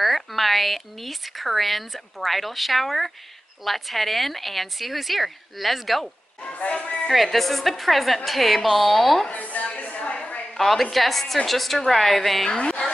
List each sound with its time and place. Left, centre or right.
0.0 s a woman's voice: centre
6.4 s a sound: left
6.7 s speech: left
7.1 s a woman's voice: centre
9.3 s a sound: left
10.6 s a woman's voice: centre
12.4 s a woman's voice: left